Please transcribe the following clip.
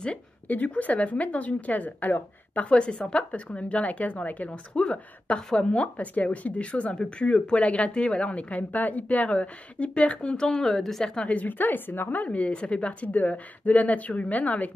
Et du coup, ça va vous mettre dans une case. Alors, parfois c'est sympa parce qu'on aime bien la case dans laquelle on se trouve, parfois moins parce qu'il y a aussi des choses un peu plus poil à gratter. Voilà, on n'est quand même pas hyper content de certains résultats et c'est normal, mais ça fait partie de la nature humaine, hein, avec